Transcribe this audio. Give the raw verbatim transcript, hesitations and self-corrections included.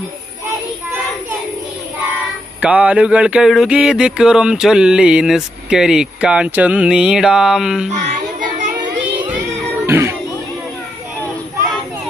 കാലുകൾ കഴുകി ദിക്റും ചൊല്ലി നിസ്കരിക്കാൻ ചെന്നിടാം.